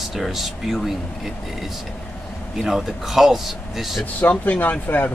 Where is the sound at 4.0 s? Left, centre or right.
Left.